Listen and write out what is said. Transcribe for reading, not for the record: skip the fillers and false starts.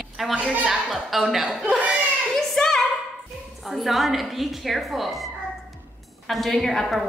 I want your exact look. Oh no. You said. Sazan, be careful. I'm doing your upper